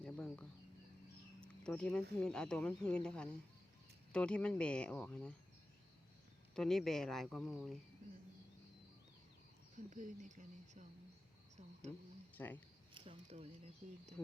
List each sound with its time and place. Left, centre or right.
0.0 s a sound: centre
1.5 s speech: centre
6.6 s speech: centre
9.7 s speech: right
12.3 s speech: centre
12.9 s speech: right